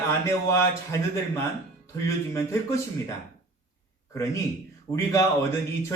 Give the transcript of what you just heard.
아내와 자녀들만 돌려주면 될 것입니다. 그러니 우리가 얻은 이